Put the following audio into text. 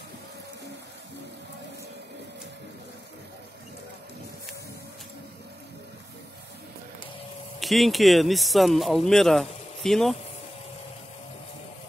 Кийинки Nissan Almera Tino.